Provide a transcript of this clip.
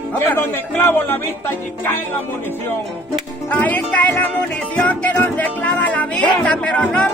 Que donde clavo la vista allí cae la munición. Ahí cae la munición, que donde clava la vista, pero no.